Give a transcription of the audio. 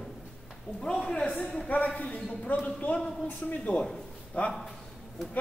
O broker é sempre o cara que liga o produtor no consumidor, tá? O